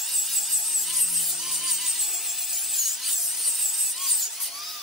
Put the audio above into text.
(no speech)